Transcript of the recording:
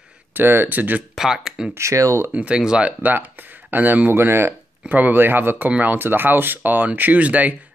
to just pack and chill and things like that. And then we're going to probably have a come round to the house on Tuesday.